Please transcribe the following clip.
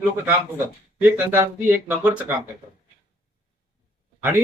लोक काम करतात ते कंधारमध्ये एक नंबरचं काम करतात. आणि.